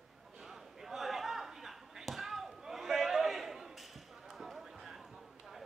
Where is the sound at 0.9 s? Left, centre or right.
Centre.